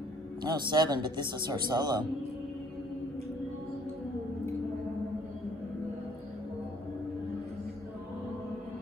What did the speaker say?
Oh, 7, but this is her solo.